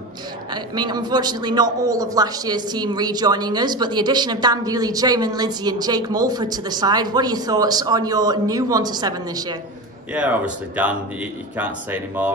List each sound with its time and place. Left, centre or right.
0.5 s a man's voice: centre
10.1 s a man's voice: centre